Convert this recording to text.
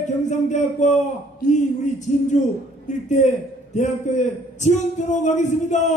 경상대학과 이 우리 진주 일대 대학교에 지원토록 하겠습니다.